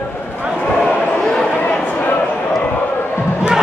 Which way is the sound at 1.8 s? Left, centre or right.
Left.